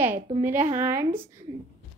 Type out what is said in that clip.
है तो मेरे हैंड्स।